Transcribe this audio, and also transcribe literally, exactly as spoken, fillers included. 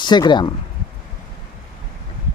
Gram.